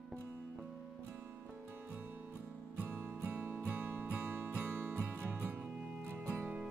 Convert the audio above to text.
(no speech)